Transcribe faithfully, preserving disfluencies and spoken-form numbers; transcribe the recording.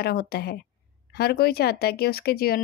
होता है। हर कोई चाहता है कि उसके जीवन।